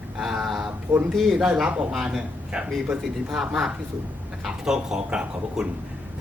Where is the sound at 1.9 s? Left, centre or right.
Centre.